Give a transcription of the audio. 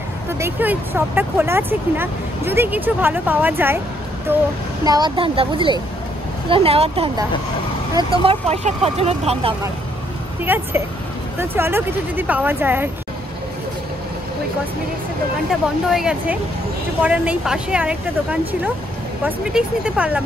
তো দেখি ওই শপটা খোলা আছে কিনা, যদি কিছু ভালো পাওয়া যায় তো নেওয়ার ধান্দা, বুঝলে? সেটা নেওয়ার ধান্দা, মানে তোমার পয়সা খরচানোর ধান্দা আমার, ঠিক আছে? তো চলো কিছু যদি পাওয়া যায় আর কি। ওই কসমেটিক্সের দোকানটা বন্ধ হয়ে গেছে, কিছু করার নেই। পাশে আরেকটা দোকান ছিল, কসমেটিক্স নিতে পারলাম।